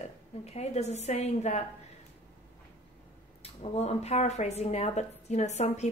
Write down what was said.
Okay, there's a saying that, well, I'm paraphrasing now, but you know, some people